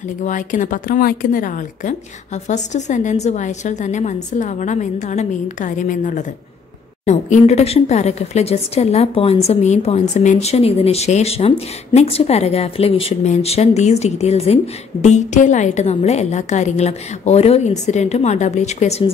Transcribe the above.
അല്ലെങ്കിൽ വായിക്കുന്ന പത്രം വായിക്കുന്ന ഒരാൾക്ക് ആ ഫസ്റ്റ് സെൻറ്റൻസ് വായിച്ചാൽ തന്നെ മനസ്സിലാവണം എന്താണ് മെയിൻ കാര്യം എന്നുള്ളത്. നോ, ഇൻട്രൊഡക്ഷൻ പാരഗ്രാഫിൽ ജസ്റ്റ് എല്ലാ പോയിന്റ്സും മെയിൻ പോയിന്റ്സും മെൻഷൻ ചെയ്തതിന് ശേഷം next പാരഗ്രാഫിൽ we should mention these details in detail ആയിട്ട് നമ്മൾ എല്ലാ കാര്യങ്ങളും ഓരോ ഇൻസിഡൻറ്റും ആ WH questions.